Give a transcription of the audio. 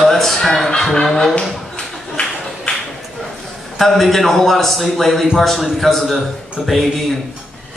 That's kind of cool. Haven't been getting a whole lot of sleep lately, partially because of the baby and